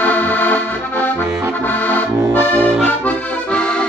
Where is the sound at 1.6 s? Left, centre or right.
Left.